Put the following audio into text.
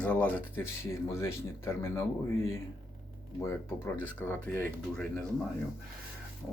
Залазити всі музичні термінології, бо, як по правді сказати, я їх дуже й не знаю.